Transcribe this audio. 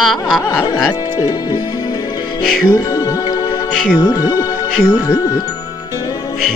ヒュルヒュルヒュル。